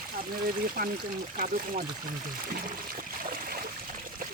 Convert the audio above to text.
আপনার এদিকে পানি কম, কাদো কমা দিচ্ছে কিন্তু।